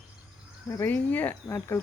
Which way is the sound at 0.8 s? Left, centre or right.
Left.